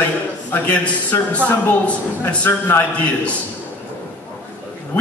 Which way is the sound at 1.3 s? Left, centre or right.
Centre.